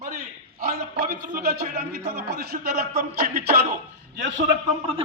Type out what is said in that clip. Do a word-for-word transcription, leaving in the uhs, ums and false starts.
మరి ఆయన పవిత్రులుగా చేయడానికి తన పరిశుద్ధ రక్తం చిందించాడు. యేసు రక్తం ప్రతి.